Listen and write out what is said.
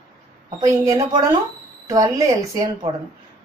அப்போ இங்கே என்ன போடணும்? 12 எல்சிஎம் போடணும்.